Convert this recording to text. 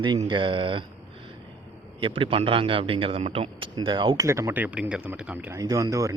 இங்கே எப்படி பண்ணுறாங்க அப்படிங்கிறத மட்டும், இந்த அவுட்லெட்டை மட்டும் எப்படிங்கிறத மட்டும் காமிக்கிறேன். இது வந்து ஒரு